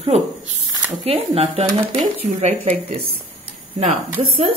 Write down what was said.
Group. Okay, now turn the page, you write like this. Now this is